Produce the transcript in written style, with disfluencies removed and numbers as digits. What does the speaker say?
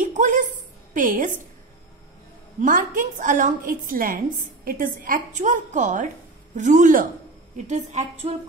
Equally spaced markings along its lengths, it is actual called ruler. It is actual.